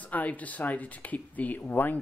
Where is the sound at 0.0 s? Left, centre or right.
Left.